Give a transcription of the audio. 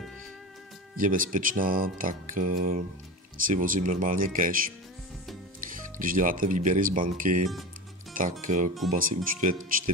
je bezpečná, tak si vozím normálně cash. Když děláte výběry z banky, tak Kuba si účtuje